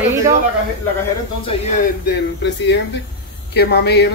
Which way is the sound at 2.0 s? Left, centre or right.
Left.